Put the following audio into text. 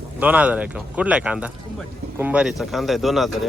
2000 51. कुठला आहे कांदा? कुंभारीचा कांदा आहे. 2000.